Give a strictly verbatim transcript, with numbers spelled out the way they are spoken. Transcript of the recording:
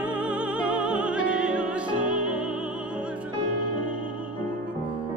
Жажду.